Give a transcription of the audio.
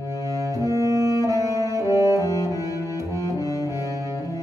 (no speech)